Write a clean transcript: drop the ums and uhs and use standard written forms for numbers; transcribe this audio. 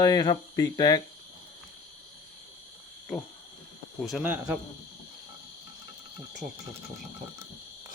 ยครับ ปีกแตก โอ้ ผู้ชนะครับ โอ้โห ครับ